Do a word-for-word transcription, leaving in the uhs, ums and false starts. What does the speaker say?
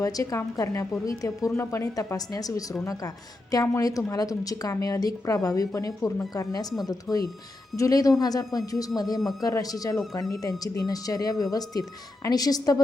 महत्त्वाचे काम करण्यापूर्वी ते पूर्णपणे तपासण्यास विसरू नका. त्यामुळे तुम्हाला तुमची कामे अधिक प्रभावीपणे पूर्ण करण्यास मदत होईल. जुलै दोन हजार पंचवीसमध्ये मकर राशीच्या लोकांनी त्यांची दिनचर्या व्यवस्थित आणि शिस्तबद्ध.